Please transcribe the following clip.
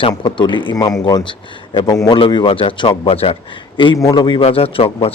চাম্পাতলী, ইমামগঞ্জ এবং মৌলভীবাজার চকবাজার। এই মৌলভীবাজার চকবাজার।